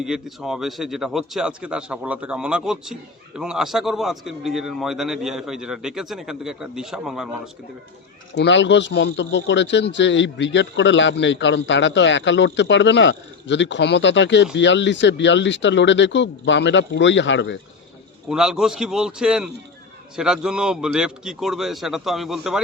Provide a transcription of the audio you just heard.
Brigade সমাবেশে যেটা হচ্ছে আজকে তার সফলতা কামনা করছি এবং আশা করব আজকের ব্রিগেডের ময়দানে ডিওয়াইএফআই যেটা ডেকেছেন এখান থেকে একটা দিশা বাংলার মানুষকে দেবে। কুণাল ঘোষ মন্তব্য করেছেন যে এই ব্রিগেড করে লাভ নেই, কারণ তারা তো একা লড়তে পারবে না, যদি ক্ষমতা থাকে 42-এ 42টা লড়ে দেখুক, বামেরা পুরোই হারবে। কুণাল ঘোষ কি বলছেন সেটার জন্য লেফট কি করবে সেটা তো আমি বলতে পারি।